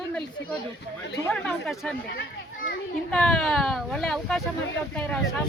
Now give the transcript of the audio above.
ಸಿಗೋದು ಸುವರ್ಣ ಅವಕಾಶ ಅಂದರೆ ಇಂಥ ಒಳ್ಳೆ ಅವಕಾಶ ಮಾಡಿಕೊಡ್ತಾ ಇರೋ.